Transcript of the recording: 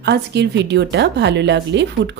আজকের ভিডিওটা ভালো লাগলে ফুড